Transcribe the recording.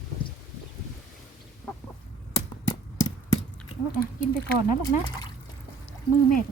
ลูกอ่ะกินไปก่อนนะลูกนะ มือแม่